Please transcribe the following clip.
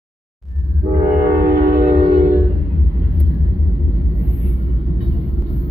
(no speech)